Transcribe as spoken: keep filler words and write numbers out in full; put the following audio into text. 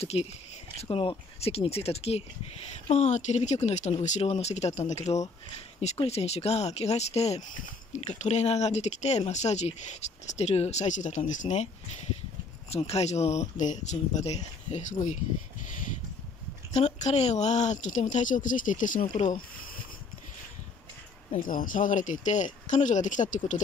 時、そこの席に着いた時、まあテレビ局の人の後ろの席だったんだけど、錦織選手が怪我してトレーナーが出てきてマッサージしてる最中だったんですね。その会場で、その場で、えすごい彼はとても体調を崩していて、その頃何か騒がれていて、彼女ができたっていうことで。